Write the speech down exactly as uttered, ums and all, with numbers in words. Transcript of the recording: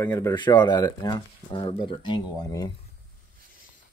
I can get a better shot at it now, or a better angle, I mean.